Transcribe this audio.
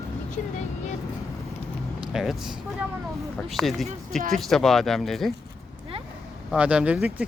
Dikin de yer Evet. kocaman olur. Bak işte diktik işte bademleri. Ne? Bademleri diktik.